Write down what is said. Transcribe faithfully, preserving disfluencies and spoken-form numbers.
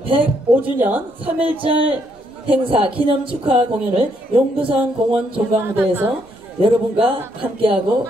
백오 주년 삼일절 행사 기념 축하 공연을 용두산 공원 종강무대에서 여러분과 함께하고.